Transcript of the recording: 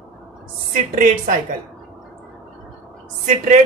Citrate cycle. Citrate.